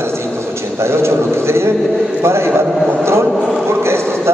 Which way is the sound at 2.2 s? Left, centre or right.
Right.